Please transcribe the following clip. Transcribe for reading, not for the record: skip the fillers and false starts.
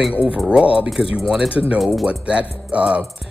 Overall, because you wanted to know what that